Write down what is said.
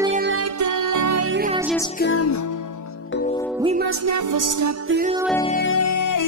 Like the light has just come. We must never stop the way.